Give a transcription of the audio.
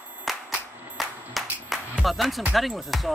I've done some cutting with a saw.